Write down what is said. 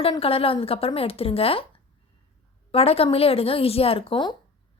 Golden கலரில் வந்ததுக்கப்புறமா எடுத்துருங்க. வடை கம்மியிலே எடுங்க, ஈஸியாக இருக்கும்.